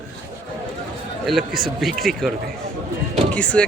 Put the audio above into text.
এগুলো কিছু বিক্রি করবে কিছু।